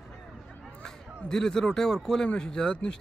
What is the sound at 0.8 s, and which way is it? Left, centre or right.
A man's voice, centre.